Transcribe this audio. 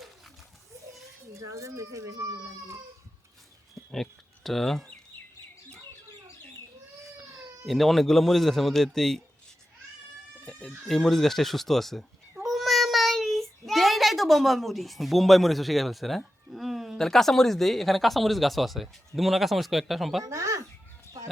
একটা এনে অনেকগুলো মরিচ গাছের মধ্যে এই মরিচ গাছটাই সুস্থ আছে। দেই নাই তো বোম্বাই মরিচ। বোম্বাই মরিচও শিখাই ফেলছে না? তাহলে কাঁচা মরিচ দেই, এখানে কাঁচা মরিচ গাছও আছে, দিব না কাঁচা মরিচ কয়েকটা শম্পা? না।